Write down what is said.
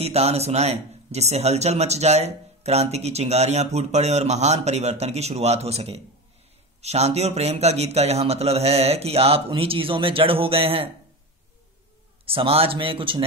तान सुनाएं जिससे हलचल मच जाए, क्रांति की चिंगारियां फूट पड़े और महान परिवर्तन की शुरुआत हो सके। शांति और प्रेम का गीत का यह मतलब है कि आप उन्हीं चीजों में जड़ हो गए हैं। समाज में कुछ।